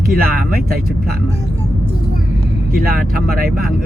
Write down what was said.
กีฬาไหมใส่ชุดพละมา กีฬาทำอะไรบ้าง?